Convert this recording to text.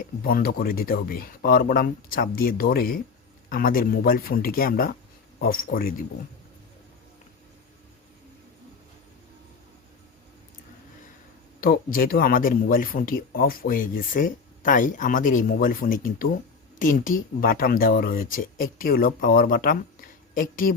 বন্ধ করে দিতে হবে। পাওয়ার বাটন চাপ দিয়ে ধরে আমাদের মোবাইল ফোনটিকে আমরা অফ করে দিব। তো যেহেতু আমাদের মোবাইল ফোনটি অফ হয়ে গেছে, তাই আমাদের এই মোবাইল ফোনে কিন্তু তিনটি বাটাম দেওয়া রয়েছে। একটি হলো পাওয়ার বাটাম, একটি